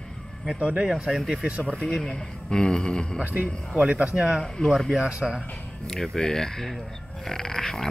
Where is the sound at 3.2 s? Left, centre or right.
Right.